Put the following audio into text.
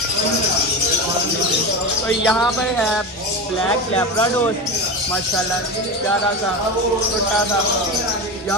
तो यहाँ पर है ब्लैक लैब्राडोर, माशाल्लाह प्यारा सा छोटा सा।